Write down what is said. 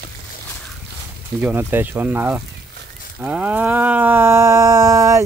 Yo no te he hecho nada. Ah.